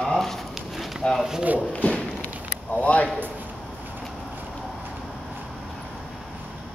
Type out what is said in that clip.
Huh? Boy. I like it.